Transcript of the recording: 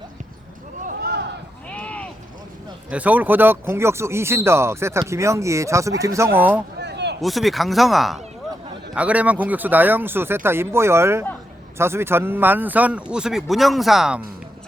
네, 서울 고덕 공격수 이신덕, 세터 김영기, 좌수비 김성호, 우수비 강성아, 아그레만 공격수 나영수, 세터 임보열, 좌수비 전만선, 우수비 문영삼.